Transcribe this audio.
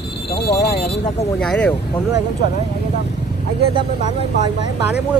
Nó không có cái này là không gia công có nháy đều. Còn nước này vẫn chuẩn đấy, anh yên tâm. Anh yên tâm em bán anh mời mà em bán em mua.